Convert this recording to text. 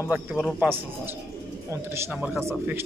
রাখতে পারবো 5000। 29 নম্বর খাঁচা ফিক্সড।